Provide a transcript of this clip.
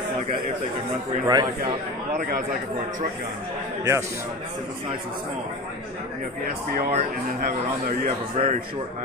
Like if they can run 300 blackout. A lot of guys like it for a truck gun. Yes. You know, because it's nice and small. You know, if you SBR it and then have it on there, you have a very short.